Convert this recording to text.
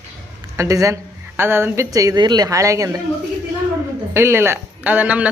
Design ಅದನ್ನ ಬಿಚ್ಚ, ಇದು ಇರಲಿ ಹಾಳಾಗಿಂದ. ಇಲ್ಲ ಇಲ್ಲ, ಅದ ನಮ್ಮ.